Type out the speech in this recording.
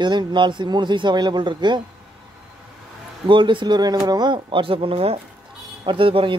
இதுலேயும் 4 3 size available இருக்குது. Gold silver வேணுங்கிறவங்க வாட்ஸ்அப் பண்ணுங்கள். அடுத்தது பாருங்கள்.